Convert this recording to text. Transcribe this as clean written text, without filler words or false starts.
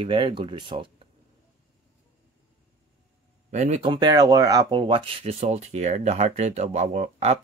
Very good result. When we compare our Apple Watch result here, the heart rate of our Apple